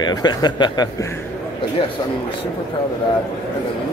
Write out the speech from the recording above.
But yes, I mean, we're super proud of that. And then